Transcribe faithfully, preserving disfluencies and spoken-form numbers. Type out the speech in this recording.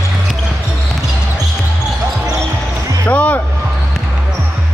十二。